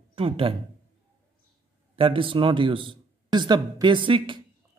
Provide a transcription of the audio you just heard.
Two time. That is not used. This is the basic.